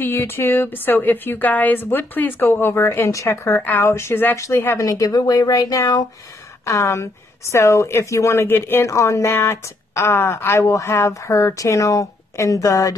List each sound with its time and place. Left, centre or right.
0.0 s a woman's voice: left
4.4 s speech: left
4.8 s speech: left
6.6 s speech: left
8.5 s a woman's voice: left
8.8 s speech: left
10.6 s speech: left
11.1 s speech: left